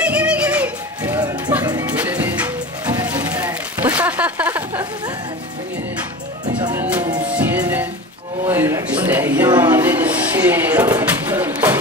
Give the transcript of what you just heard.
Gimme, gimme.